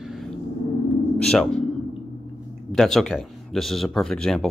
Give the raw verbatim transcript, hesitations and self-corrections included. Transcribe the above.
So that's okay. This is a perfect example.